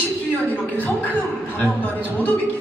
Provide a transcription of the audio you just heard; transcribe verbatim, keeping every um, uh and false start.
이십 주년 이렇게 성큼 다가온다니 저도 믿기.